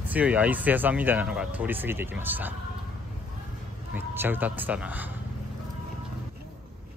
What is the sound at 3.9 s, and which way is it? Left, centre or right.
Speech, centre.